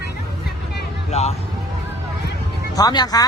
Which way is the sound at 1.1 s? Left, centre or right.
Left.